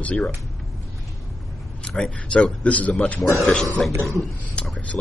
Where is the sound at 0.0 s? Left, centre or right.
Left.